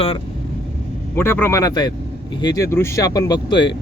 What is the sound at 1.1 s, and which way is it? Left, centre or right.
Speech, centre.